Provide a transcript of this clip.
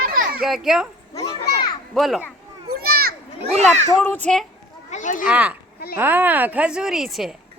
કયો કયો, બોલો. ગુલાબ થોડું છે? હા, ખજૂરી છે.